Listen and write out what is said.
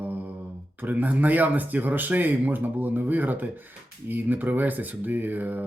При наявності грошей можна було не виграти і не привезти сюди.